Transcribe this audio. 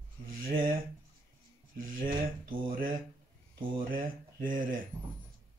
Re, re, do, re, do, re, re, re.